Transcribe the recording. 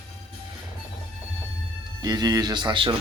Gece gece saçlarım.